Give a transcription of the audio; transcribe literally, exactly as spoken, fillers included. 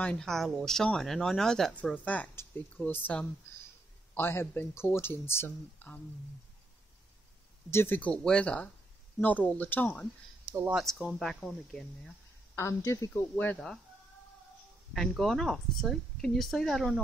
Rain, hail or shine, and I know that for a fact because um, I have been caught in some um, difficult weather, not all the time. The light's gone back on again now. Um, difficult weather and gone off. See? Can you see that or not?